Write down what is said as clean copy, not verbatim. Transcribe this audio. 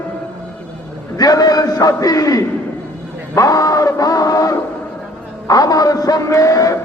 জেলের সাথী বারবার আমার সঙ্গে।